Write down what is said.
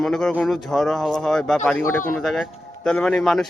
মনে করো কোনো ঝড় হাওয়া হয় বা পানি ওঠে কোনো জায়গায়, তাহলে মানে মানুষ।